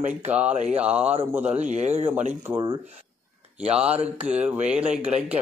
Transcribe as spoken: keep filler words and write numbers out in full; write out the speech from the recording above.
காலை ஆறு முதல் ஏழு மணிக்குள் யாருக்கு வேலை கிடைக்க.